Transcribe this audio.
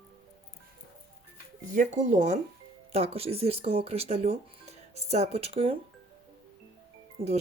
Є кулон, також із гірського кришталю, з цепочкою. Дуже